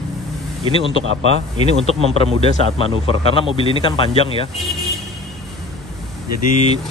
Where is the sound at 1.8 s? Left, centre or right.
Centre.